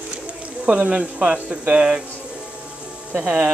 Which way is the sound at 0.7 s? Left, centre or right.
Right.